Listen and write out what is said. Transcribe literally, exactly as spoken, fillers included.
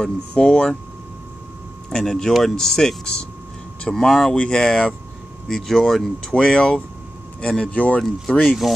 Four and the Jordan six. Tomorrow we have the Jordan twelve and the Jordan three going.